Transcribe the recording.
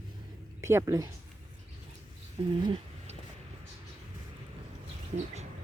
เพียบเลย เนี่ย